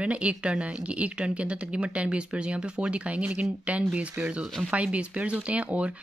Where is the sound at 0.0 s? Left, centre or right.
Right.